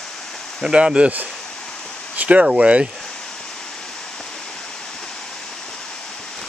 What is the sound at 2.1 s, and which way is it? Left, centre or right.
Speech, right.